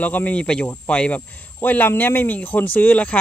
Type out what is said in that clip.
แล้วก็ไม่มีประโยชน์ปล่อยแบบโอ้ยลำเนี้ยไม่มีคนซื้อราคา